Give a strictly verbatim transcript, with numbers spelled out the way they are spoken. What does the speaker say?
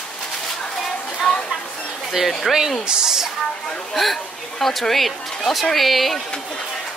Their drinks. How to read? Oh, sorry.